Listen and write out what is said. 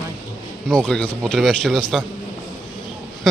Nu cred că se potrivește el ăsta.